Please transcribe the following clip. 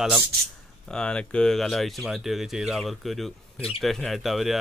ആനക്ക് കലം അഴിച്ചു മാറ്റുകയൊക്കെ ചെയ്ത് അവർക്കൊരു ഇറിറ്റേഷനായിട്ട് അവർ.